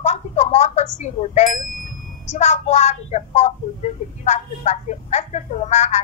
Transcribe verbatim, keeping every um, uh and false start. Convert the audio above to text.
Comme tu te montres si rebelle, tu vas voir de tes propres yeux ce qui va se passer. Reste seulement.